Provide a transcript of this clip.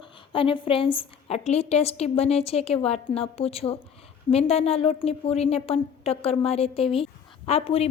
અને ફ્રેન્ડ્સ, આટલી ટેસ્ટી બને છે કે વાત ન પૂછો. મેંદાના લોટની પૂરીને પણ ટક્કર મારે તેવી આ પૂરી.